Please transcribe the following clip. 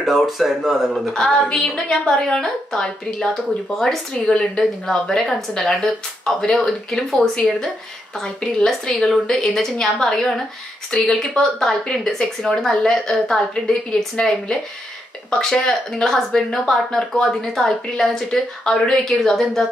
Doubts ആയിരുന്നു, അത് ഞങ്ങളൊന്ന് വീണ്ടും ഞാൻ പറയുവാണ്, താല്പര്യമില്ലാത്ത ഒരുപാട് സ്ത്രീകളുണ്ട്. നിങ്ങൾ അവരെ കൺസേൺ, അല്ലാണ്ട് അവരെ ഒരിക്കലും ഫോഴ്സ് ചെയ്യരുത്. താല്പര്യമുള്ള സ്ത്രീകളുണ്ട്. എന്ന് വെച്ചാൽ ഞാൻ പറയുവാണ്, സ്ത്രീകൾക്ക് ഇപ്പോൾ താല്പര്യമുണ്ട് സെക്സിനോട്, നല്ല താല്പര്യമുണ്ട് പീരിയഡ്സിന്റെ ടൈമിൽ. പക്ഷെ നിങ്ങളെ ഹസ്ബൻഡിനോ പാർട്ട്ണർക്കോ അതിന് താല്പര്യമില്ലാന്ന് വെച്ചിട്ട് അവരോട് ചോദിക്കരുത് അതെന്താ.